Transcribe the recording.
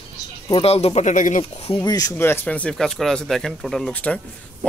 Total দোপাট্টাটা কিন্তু খুবই সুন্দর এক্সপেন্সিভ কাজ করা আছে। দেখেন টোটাল লুকসটা।